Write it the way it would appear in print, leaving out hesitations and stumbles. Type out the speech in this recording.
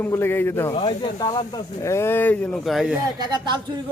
এই যে দেখো, এই যে নৌকা, এই যে। কাকা তাল চুরি।